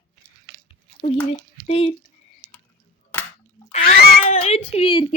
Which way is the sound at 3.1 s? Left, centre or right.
Centre.